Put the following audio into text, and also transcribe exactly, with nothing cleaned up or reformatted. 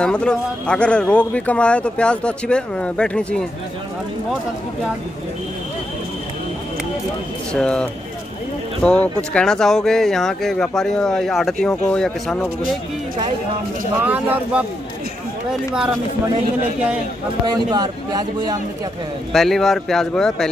मतलब अगर रोग भी कम आए तो प्याज तो अच्छी बैठनी चाहिए। बहुत हल्की प्याज। अच्छा, तो कुछ कहना चाहोगे यहाँ के व्यापारियों या आड़तियों को या किसानों को कुछ? धान और बब पहली बार हम इस मंडी में लेके आए। पहली बार प्याज बोया हमने, क्या पहली बार प्याज बोया पहली।